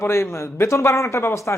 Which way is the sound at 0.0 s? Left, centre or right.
Left.